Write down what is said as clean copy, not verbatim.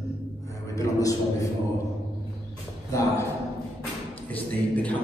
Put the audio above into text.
We've been on this one before. That is the